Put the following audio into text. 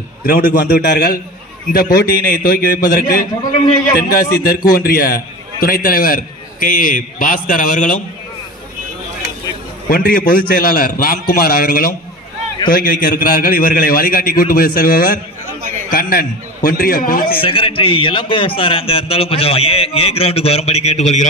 கிரவுண்டுக்கு வந்து விட்டார்கள். இந்த போட்டியினை துவக்கி வைப்பதற்கு தென்காசி தெற்கு ஒன்றிய துணைத் தலைவர் கே.ஏ. பாஸ்கர் அவர்களும் ஒன்றிய பொதுச் செயலாளர் ராம்குமார் அவர்களும் துவங்கி வைக்க இருக்கிறார்கள். இவர்களை வழிகாட்டி கூட்டு போய் செல்பவர் கண்ணன், ஒன்றிய பொதுச் செக்ரட்டரி இளங்கோ சார் அங்க இருந்தாலும் கொஞ்சம் ஏ கிரவுண்டுக்கு வரும்படி கேட்டுக்கொள்கிறோம்.